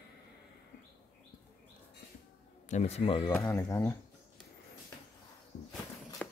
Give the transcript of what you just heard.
Đây mình sẽ mở cái gói hàng này ra nhé.